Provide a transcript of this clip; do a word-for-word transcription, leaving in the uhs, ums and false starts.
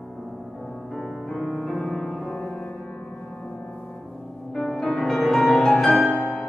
(no speech)